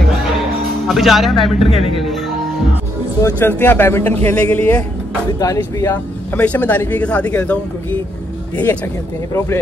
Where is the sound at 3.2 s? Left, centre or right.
Centre.